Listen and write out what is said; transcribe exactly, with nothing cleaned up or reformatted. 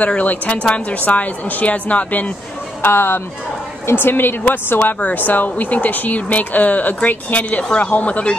That are like ten times her size, and she has not been um, intimidated whatsoever. So we think that she would make a, a great candidate for a home with other